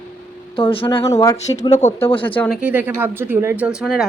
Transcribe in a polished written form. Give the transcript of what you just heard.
তো শোনা এখন ওয়ার্কশিটগুলো করতে বসেছে। অনেকেই দেখে ভাবছো টিউবলাইট জ্বলছে মানে।